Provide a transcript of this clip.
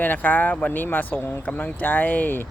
ด้วยนะครับ วันนี้มาส่งกำลังใจ